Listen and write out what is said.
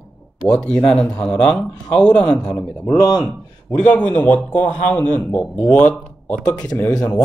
What이라는 단어랑 how라는 단어입니다. 물론 우리가 알고 있는 what과 how는 뭐 무엇, 어떻게지만 여기서는.